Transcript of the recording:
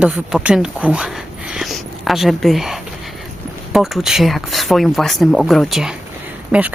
Do wypoczynku, ażeby poczuć się jak w swoim własnym ogrodzie. Mieszkam.